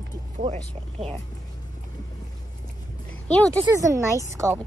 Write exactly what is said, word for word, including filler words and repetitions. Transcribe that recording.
Deep forest right here. You know, this is a nice sculpture.